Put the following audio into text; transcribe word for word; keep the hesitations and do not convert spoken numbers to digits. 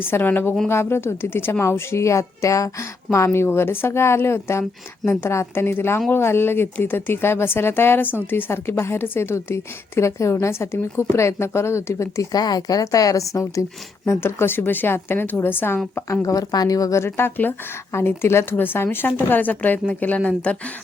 सर्वांना बघून घाबरत होती. तिच्या मावशी, आत्या, मामी वगैरे सगळ्या आल्या होत्या. नंतर आत्याने तिला आंघोळ घालायला घेतली, तर ती काय बसायला तयारच नव्हती, सारखी बाहेरच येत होती. तिला खेळवण्यासाठी मी खूप प्रयत्न करत होती, पण ती काय ऐकायला तयारच नव्हती. नंतर कशी बशी आत्याने थोडंसं अंग अंगावर पाणी वगैरे टाकलं आणि तिला थोडंसं आम्ही शांत करायचा प्रयत्न केला. नंतर.